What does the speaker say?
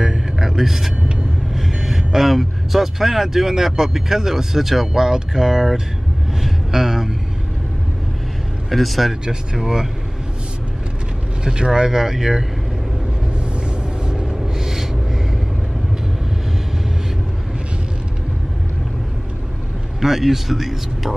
At least. So I was planning on doing that, but because it was such a wild card, I decided just to drive out here. Not used to these.